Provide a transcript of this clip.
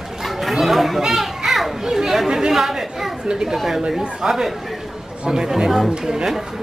Смотри, какая ловись. Да?